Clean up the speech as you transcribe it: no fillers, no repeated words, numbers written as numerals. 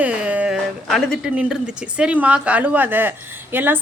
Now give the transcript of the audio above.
அழுதுட்டு நின்றுருந்துச்சு. சரிம்மா அழுவாத, எல்லாம்.